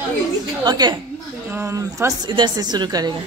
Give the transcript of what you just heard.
Okay, first इधर से शुरू करेगा।